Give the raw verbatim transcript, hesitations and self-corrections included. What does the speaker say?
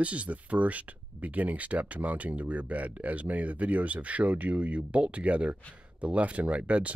This is the first beginning step to mounting the rear bed. As many of the videos have showed you, you bolt together the left and right bed.